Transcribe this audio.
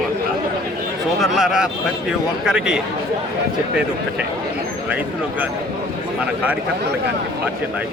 సోదరులారా, ప్రతి ఒక్కరికి చెప్పేది ఒక్కటే, రైతులకు కానీ మన కార్యకర్తలకు కానీ పార్టీ నాయకులు.